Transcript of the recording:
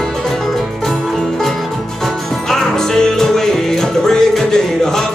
I'll sail away at the break of day to